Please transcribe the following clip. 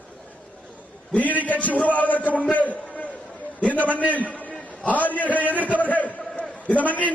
நீதி கட்சி உருவாவதற்கு முன்பு இந்த மண்ணில் ஆரியர்களை எதிர்த்தவர்கள், இந்த மண்ணின்.